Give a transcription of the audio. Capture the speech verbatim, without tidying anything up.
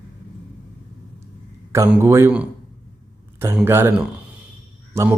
കങ്കുവയും തങ്കാലനും. നമുക്ക്.